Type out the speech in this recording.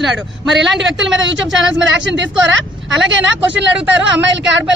మరి ఇలాంటి వ్యక్తుల మీద యూట్యూబ్ ఛానల్స్ మీద యాక్షన్ తీసుకోరా? అలాగేనా క్వశ్చన్లు అడుగుతారు అమ్మాయిలకి, ఆడపిల్లలకి?